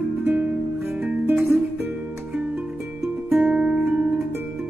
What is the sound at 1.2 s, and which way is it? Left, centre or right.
Music, right.